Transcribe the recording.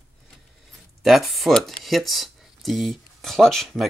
That foot hits the clutch